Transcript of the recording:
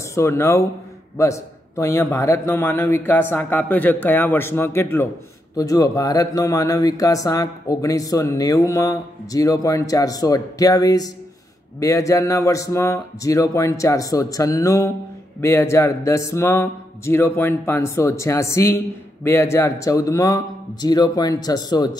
609. બસ, તો અહીંયા ભારતનો માનવ વિકાસ આંક આપ્યો છે, કયા વર્ષમાં કેટલો? તો જુઓ, ભારતનો માનવ વિકાસ આંક 1990માં 0.428, 2000ના વર્ષમાં 0.496, 2010માં 0.586, 2014માં 0.600.